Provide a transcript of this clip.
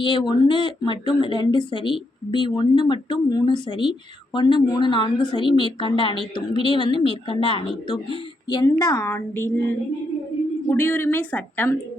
ஏ 1 மற்றும் 2 சரி, பி 1 மற்றும் 3 சரி, 1 3 4 சரி, மேற்கண்ட அனைத்தும். விடை வந்து மேற்கண்ட அனைத்தும். எந்த ஆண்டில் குடியுரிமை சட்டம்?